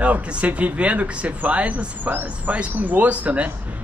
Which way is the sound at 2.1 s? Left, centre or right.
Right.